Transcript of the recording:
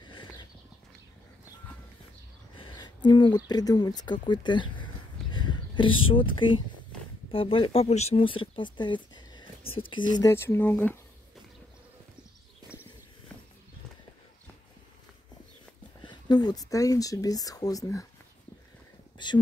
Не могут придумать с какой-то решеткой. Побольше мусорок поставить. Все-таки здесь дач много. Ну вот, стоит же бесхозно. Почему?